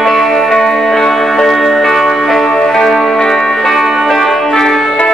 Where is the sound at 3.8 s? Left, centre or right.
Centre.